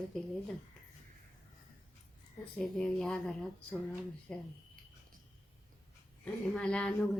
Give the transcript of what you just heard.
दिले धमकी. असे देव या घरात 16 वर्ष आले आणि मला अनुग्रह.